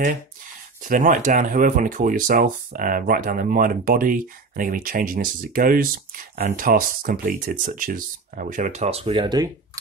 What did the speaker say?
Here. To then write down whoever you want to call yourself, write down their mind and body, and you're going to be changing this as it goes, and tasks completed, such as whichever task we're going to do.